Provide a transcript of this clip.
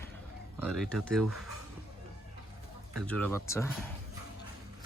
আর এটাতেও এক জোড়া বাচ্চা।